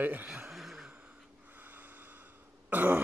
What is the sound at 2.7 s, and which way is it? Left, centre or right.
Throat clearing, right.